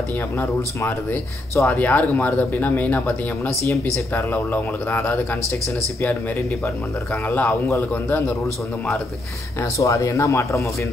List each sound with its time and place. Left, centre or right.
0.4 s speech: left
1.8 s speech: left
7.2 s speech: left
9.6 s speech: left